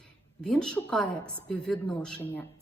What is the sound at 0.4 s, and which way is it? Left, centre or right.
A woman's voice, centre.